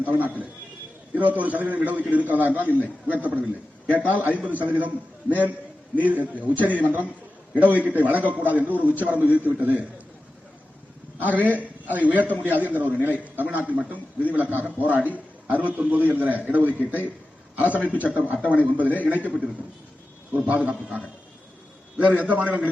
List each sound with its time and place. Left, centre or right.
0.0 s a man's voice: right
6.1 s a man's voice: right
11.2 s a man's voice: right
20.3 s a man's voice: right